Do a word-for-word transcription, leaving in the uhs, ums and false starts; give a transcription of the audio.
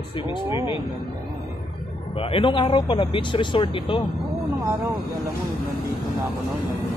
Swimming, swimming. Oo, ganda na eh. Diba? Eh, nung araw pala, beach resort ito. Oo, nung araw, alam mo, nandito na ako noon.